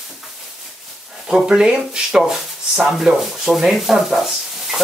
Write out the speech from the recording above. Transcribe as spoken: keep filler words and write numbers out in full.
Problemstoffsammlung, so nennt man das.